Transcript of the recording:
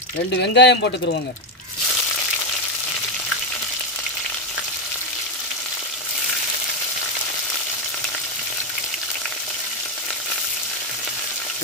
2 வெங்காயம் போட்டுக்கிருவோங்க.